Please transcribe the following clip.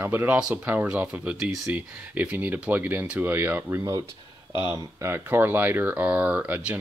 But it also powers off of a DC if you need to plug it into a remote car lighter or a